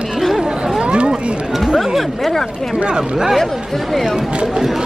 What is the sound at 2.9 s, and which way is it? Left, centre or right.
Speech, right.